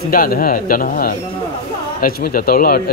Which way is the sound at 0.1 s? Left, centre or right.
Left.